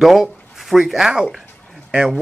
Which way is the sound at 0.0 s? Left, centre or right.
Centre.